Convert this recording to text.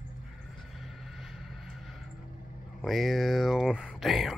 Well, damn.